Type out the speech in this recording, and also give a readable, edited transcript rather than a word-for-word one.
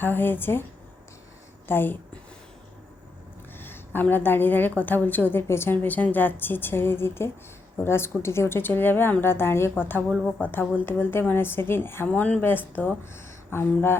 হয়েছে। তাই আমরা দাঁড়িয়ে দাঁড়িয়ে কথা বলছি, ওদের পেছন পেছন যাচ্ছি ছেড়ে দিতে। ওরা স্কুটিতে উঠে চলে যাবে, আমরা দাঁড়িয়ে কথা বলবো। কথা বলতে বলতে মানে সেদিন এমন ব্যস্ত আমরা।